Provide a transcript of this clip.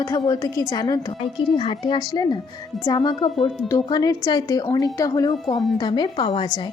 কথা বলতে কি জানো তো, পাইকারি হাটে আসলে না জামা কাপড় দোকানের চাইতে অনেকটা হলেও কম দামে পাওয়া যায়।